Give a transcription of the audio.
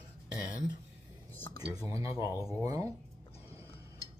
And drizzling of olive oil.